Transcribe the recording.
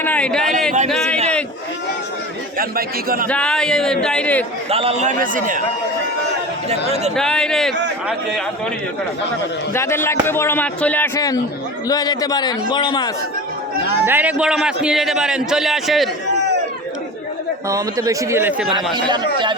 নাই, direct direct. কেন ভাই, কি কোন? যাই ডাইরেক্ট। দালাল নাই, বেশি না, এটা কই দেন। ডাইরেক্ট। যাদের লাগবে বড় মাছ চলে আসেন, লয়ে যেতে পারেন। বড় মাছ ডাইরেক্ট, বড় মাছ নিয়ে যেতে পারেন, চলে আসেন। ও, আমি তো বেশি দিয়ে লাগতে পারে মাছ।